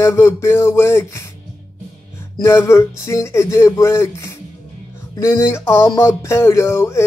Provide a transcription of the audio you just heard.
Never been awake, never seen a daybreak. Leaning on my pillow.